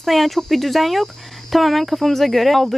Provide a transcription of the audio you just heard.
Yani çok bir düzen yok. Tamamen kafamıza göre aldık.